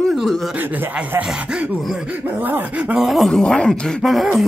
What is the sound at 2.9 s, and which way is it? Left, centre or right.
Speech, centre.